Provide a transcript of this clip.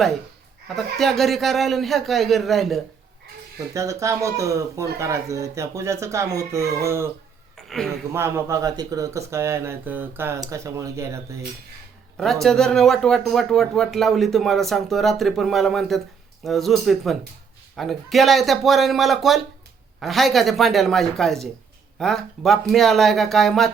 आहे. आता त्या घरी काय राहिलं आणि ह्या काय घरी राहिलं? पण त्याचं काम होतं फोन करायचं, त्या पूजाचं काम होतं. हो, मामा बघा तिकडं कसं काय आहे, नाही तर का कशामुळे गेल्या ते. रातच्या दरनं वाट वाट वाट वाट वाट लावली. तुम्हाला सांगतो, रात्री पण मला म्हणतात झोपेत पण. आणि केलाय त्या पोराने मला कॉल. आणि हाय का त्या पांड्याला माझी काळजी? हा बाप मिळालाय का काय? मात.